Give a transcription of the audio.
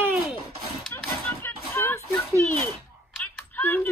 Catastrophe!